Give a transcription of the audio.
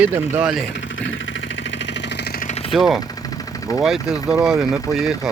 Їдемо далі. Все, бувайте здорові, ми поїхали.